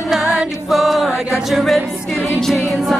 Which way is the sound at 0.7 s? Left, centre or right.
Centre.